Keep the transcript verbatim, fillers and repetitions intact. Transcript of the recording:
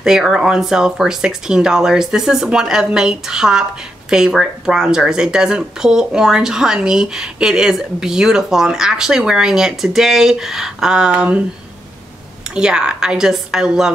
They are on sale for sixteen dollars. This is one of my top favorite bronzers. It doesn't pull orange on me. It is beautiful. I'm actually wearing it today. Um, yeah, I just, I love